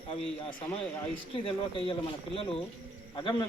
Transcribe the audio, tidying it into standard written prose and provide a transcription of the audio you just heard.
అవి ఆ హిస్టరీ తెలియక ఇవాళ మన పిల్లలు అగమ్య.